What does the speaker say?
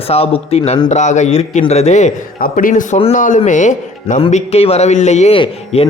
தசாபுக்தி நன்றாக இருக்கின்றது அப்படின்னு சொன்னாலுமே நம்பிக்கை வரவில்லையே, என்